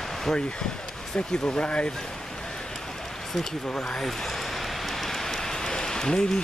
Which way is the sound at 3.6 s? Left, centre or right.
Left.